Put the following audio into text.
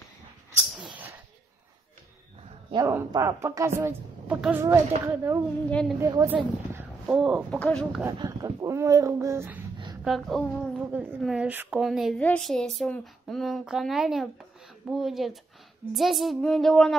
Я вам покажу это, когда у меня наберется. Покажу, как мой рюкзак, как выглядят мои школьные вещи, если на моем канале будет 10 миллионов.